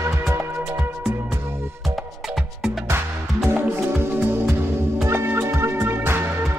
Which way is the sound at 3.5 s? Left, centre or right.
Right.